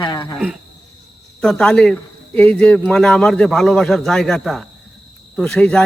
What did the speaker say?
হ্যাঁ হ্যাঁ। তো তাহলে এই যে মানে আমার যে ভালোবাসার জায়গাটা, তো সেই।